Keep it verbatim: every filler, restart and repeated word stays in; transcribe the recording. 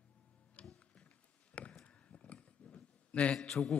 네, 조국.